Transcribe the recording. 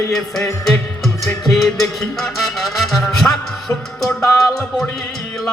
হয়েছে একটু চেখে দেখি। শাক শুক্তো ডাল বড়ি।